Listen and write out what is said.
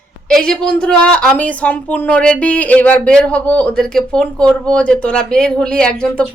এই যে বন্ধুরা, আমি সম্পূর্ণ রেডি, এবার বের হব। ওদেরকে ফোন করব যে তোরা বের হলি। একজন তো।